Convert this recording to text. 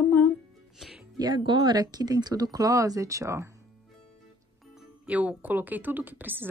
E agora, aqui dentro do closet, ó, eu coloquei tudo que precisava.